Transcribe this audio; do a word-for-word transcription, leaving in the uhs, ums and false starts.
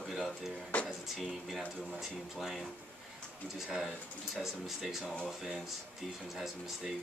Good out there as a team, being out there with my team playing. We just had we just had some mistakes on offense. Defense had some mistakes.